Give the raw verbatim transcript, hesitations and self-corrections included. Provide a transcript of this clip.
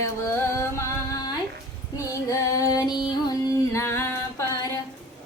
व माय निगनी उन्ना पार.